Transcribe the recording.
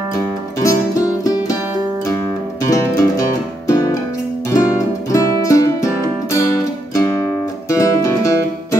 (no speech)